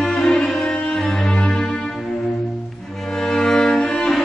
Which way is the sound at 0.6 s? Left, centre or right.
Centre.